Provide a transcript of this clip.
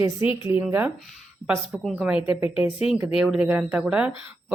చేసి క్లీన్గా పసుపు కుంకుమ అయితే పెట్టేసి ఇంక దేవుడి దగ్గర అంతా కూడా.